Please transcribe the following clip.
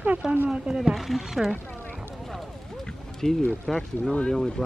My phone while I go to the bathroom. Sure. It's easy with taxis. Normally they only block.